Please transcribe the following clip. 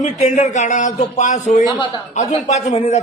तुम्ही टेंडर काढा, तो पास होईल, अजून 5 महिने.